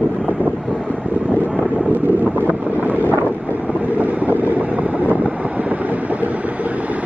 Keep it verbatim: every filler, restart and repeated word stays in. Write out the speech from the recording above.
(no speech)